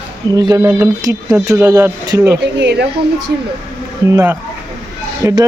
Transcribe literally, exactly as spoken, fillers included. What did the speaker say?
এখানে এখন কৃষ্ণচূড়া গাছ ছিল। এটা কি এরকমই ছিল? না, এটা।